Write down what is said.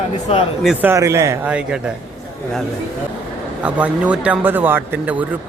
നിസാറില്ലേ? ആയിക്കോട്ടെ. അല്ലേ. അപ്പോൾ 550 വാട്ടിന്റെ ഒരു